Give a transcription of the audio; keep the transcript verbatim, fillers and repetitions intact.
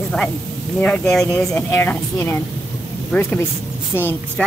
By New York Daily News and aired on C N N. Bruce can be seen.